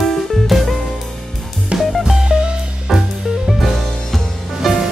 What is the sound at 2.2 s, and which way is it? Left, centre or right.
Music, right.